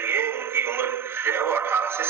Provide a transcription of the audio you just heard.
लिए उनकी उम्र जो है वो 18 से